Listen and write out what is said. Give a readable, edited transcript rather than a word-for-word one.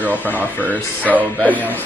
Girlfriend off first. So Benny, I'm